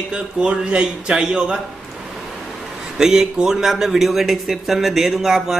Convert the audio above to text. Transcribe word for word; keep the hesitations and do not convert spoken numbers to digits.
एक कोड चाहिए होगा, तो ये कोड मैं अपने वीडियो के डिस्क्रिप्शन में दे दूंगा, आप वहां।